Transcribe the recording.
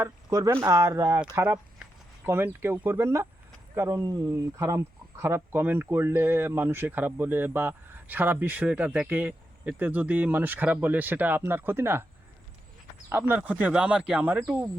করবেন। আর খারাপ কমেন্ট কেউ করবেন না, কারণ খারাপ খারাপ কমেন্ট করলে মানুষে খারাপ বলে বা সারা বিশ্ব এটা দেখে, এতে যদি মানুষ খারাপ বলে সেটা আপনার ক্ষতি না, আপনার ক্ষতি হবে, আমার কি, আমার একটু।